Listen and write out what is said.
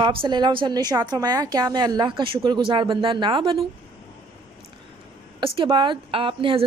आप सल्लल्लाहु अलैहि वसल्लम ने इरशाद फरमाया, क्या मैं अल्लाह का शुक्रगुजार बंदा ना बनूं? उसके बाद आपने हज़रत